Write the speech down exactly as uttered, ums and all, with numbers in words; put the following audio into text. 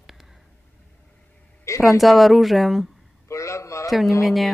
пронзал оружием. Тем не менее.